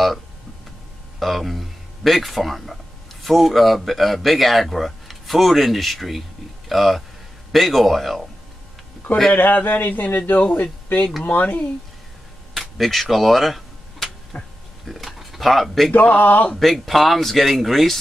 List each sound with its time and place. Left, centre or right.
1.2 s speech: centre
9.3 s a man's voice: left
12.5 s a sound: centre
14.3 s speech: left
14.9 s speech: centre
15.9 s a man's voice: left
16.5 s speech: centre